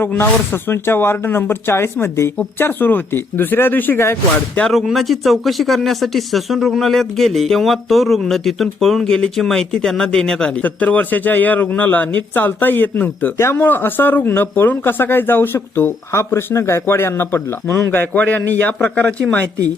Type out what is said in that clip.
रुग्णावर ससूनच्या ward number 40 मध्ये उपचार सुरू होते. दुसऱ्या दिवशी गायकवाड त्या रुग्णाची चौकशी करण्यासाठी ससून रुग्णालयात गेले, तेव्हा तो रुग्ण तिथून पळून गेल्याची माहिती त्यांना देण्यात आली. 70 वर्षाच्या या रुग्णाला नीट चालता येत नव्हतं, त्यामुळं असा रुग्ण पळून कसा काय जाऊ शकतो हा प्रश्न गायकवाड यांना पडला. म्हणून गायकवाड यांनी या प्रकाराची माहिती